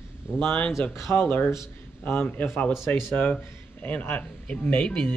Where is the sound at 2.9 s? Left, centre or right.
Left.